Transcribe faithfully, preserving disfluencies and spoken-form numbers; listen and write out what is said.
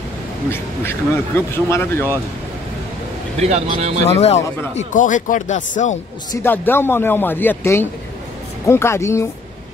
Os, os campos são maravilhosos. Obrigado, Manuel Maria. Manuel, e qual recordação o cidadão Manuel Maria tem, com carinho,